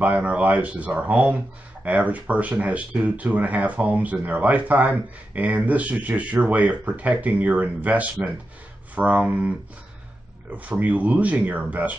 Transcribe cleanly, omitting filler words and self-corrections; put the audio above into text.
Buy in our lives is our home. The average person has 2.5 homes in their lifetime, and this is just your way of protecting your investment from you losing your investment.